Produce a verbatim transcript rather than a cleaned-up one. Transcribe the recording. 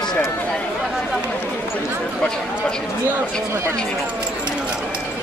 Bacino, bacino, bacino, bacino.